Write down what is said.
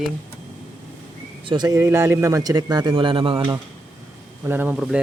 So sa ilalim naman, chinek natin, wala namang problema.